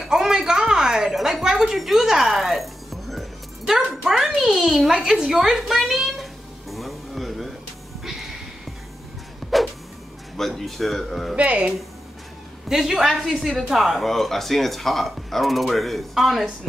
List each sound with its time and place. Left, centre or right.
0.0 s a sound: centre
1.8 s music: centre
4.2 s a child's voice: centre
6.7 s music: centre
8.0 s a sound: centre
9.4 s music: centre
10.3 s speech: centre
11.3 s speech: right
12.6 s speech: centre